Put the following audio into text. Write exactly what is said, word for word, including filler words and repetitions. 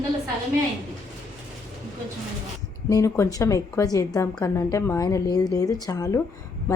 సగమే అయింది, ఇంకొంచెం. నేను కొంచెం ఎక్కువ చేద్దాం కన్నా అంటే మా ఆయన లేదు లేదు చాలు.